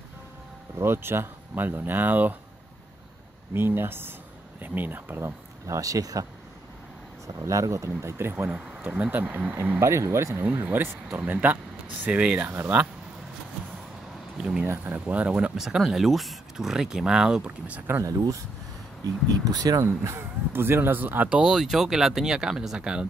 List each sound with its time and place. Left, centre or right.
0.7 s speech: right
3.5 s speech: right
5.7 s speech: right
7.4 s speech: right
9.8 s speech: right
10.4 s speech: right
14.4 s speech: centre
15.0 s speech: right
15.5 s speech: centre
18.0 s speech: right
19.4 s speech: right
19.8 s speech: right
21.4 s speech: centre